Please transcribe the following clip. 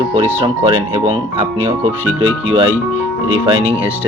পরিশ্রম করেন এবং আপনিও খুব শীঘ্রই কিউআই রিফাইনিং।